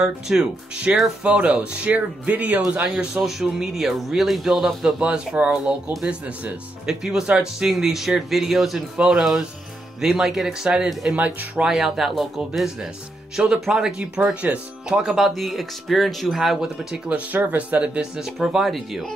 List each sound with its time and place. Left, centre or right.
0.0 s speech: centre
0.9 s speech: right
3.2 s speech: centre
5.0 s speech: centre
6.9 s speech: centre
11.1 s speech: right
11.6 s speech: centre
15.0 s speech: centre
17.1 s speech: right; by 19.0 s centre